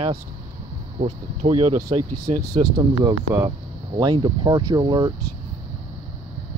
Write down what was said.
Of course, the Toyota Safety Sense systems of lane departure alerts.